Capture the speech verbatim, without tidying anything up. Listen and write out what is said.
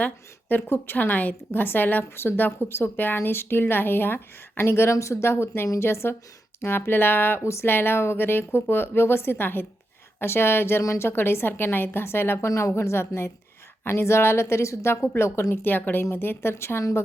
तर खूप छान आहेत, घासायलासुद्धा खूप सोप्या आणि स्टील आहे ह्या आणि गरमसुद्धा होत नाही, म्हणजे असं आपल्याला उचलायला वगैरे खूप व्यवस्थित आहेत. अशा जर्मनच्या कढईसारख्या नाहीत, घासायला पण अवघड जात नाहीत आणि जळालं तरीसुद्धा खूप लवकर निघते या कढईमध्ये. तर छान बघ.